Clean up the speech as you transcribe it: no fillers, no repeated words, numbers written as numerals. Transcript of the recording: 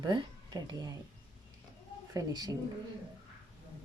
റെഡിയായി. ഫിനിഷിങ്.